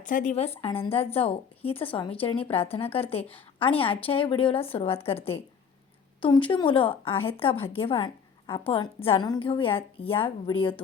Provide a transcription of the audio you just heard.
आजचा दिवस आनंदात जाओ हीच स्वामीचरणी प्रार्थना करते आणि आजच्या या व्हिडिओला सुरुवात करते. तुमची मुलं आहेत का भाग्यवान? आपण जाणून घेऊयात या व्हिडिओतून.